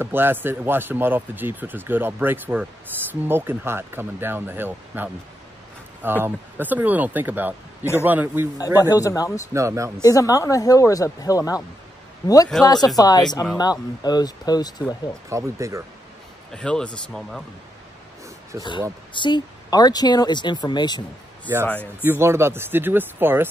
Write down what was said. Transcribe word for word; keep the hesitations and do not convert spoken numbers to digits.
To blast it. It washed the mud off the Jeeps, which was good. Our brakes were smoking hot coming down the hill mountain. Um, that's something you really don't think about. You could run it. We ran it About hills and mountains? No, mountains. Is a mountain a hill or is a hill a mountain? What Hill is a big classifies a mountain as opposed to a hill? Probably bigger. A hill is a small mountain. It's just a lump. See, our channel is informational. Yes. Science. You've learned about deciduous forest.